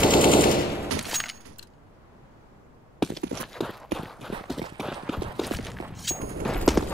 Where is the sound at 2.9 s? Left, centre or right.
Centre.